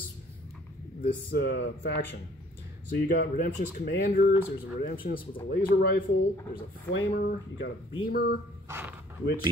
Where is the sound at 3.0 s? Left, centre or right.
Left.